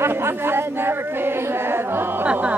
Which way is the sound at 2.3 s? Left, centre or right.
Right.